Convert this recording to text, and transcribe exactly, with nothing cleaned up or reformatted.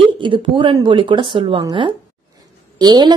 இது பூரன் போலி கூட சொல்லுவாங்க. ஏல.